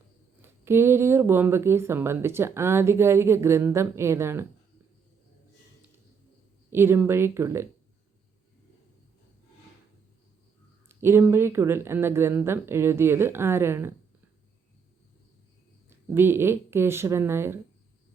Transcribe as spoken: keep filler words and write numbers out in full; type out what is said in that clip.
Keezhariyur bomb case സംബന്ധിച്ച ആധികാരിക ഗ്രന്ഥം ഏതാണ്? ഇരുമ്പഴിക്കുള്ളിൽ. ഇരുമ്പഴിക്കുള്ളിൽ എന്ന ഗ്രന്ഥം എഴുതിയത് ആരാണ്? V A Kesavan Nair.